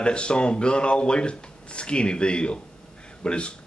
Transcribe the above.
That song gun all the way to Skinnyville. But it's